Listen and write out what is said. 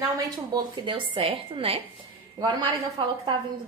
Finalmente um bolo que deu certo, né? Agora o marido falou que tá vindo.